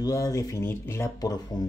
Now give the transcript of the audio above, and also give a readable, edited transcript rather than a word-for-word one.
Ayuda a definir la profundidad.